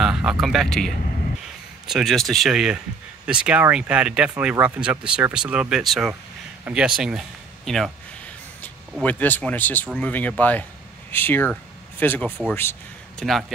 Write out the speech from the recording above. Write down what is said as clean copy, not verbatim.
I'll come back to you. So just to show you, the scouring pad, it definitely roughens up the surface a little bit. So I'm guessing, you know, with this one, it's just removing it by sheer physical force to knock the